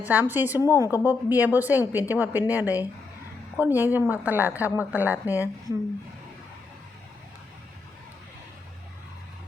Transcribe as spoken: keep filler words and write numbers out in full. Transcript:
สามสี่ชั่วโมงก็บ่เบียบ่เซ็งเป็นจังว่าเป็นแนวใด คนอิหยังจั่งมักตลาดคักมักตลาดแหน่อืม